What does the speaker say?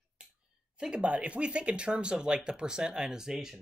Think about it. If we think in terms of like the percent ionization,